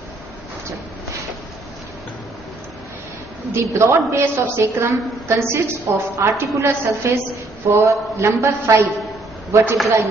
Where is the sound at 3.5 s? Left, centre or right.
Right.